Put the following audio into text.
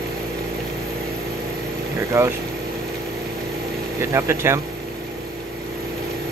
Here it goes. Getting up to temp.